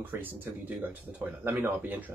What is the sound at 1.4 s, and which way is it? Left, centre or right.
Speech, right.